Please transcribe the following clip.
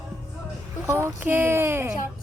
โอเค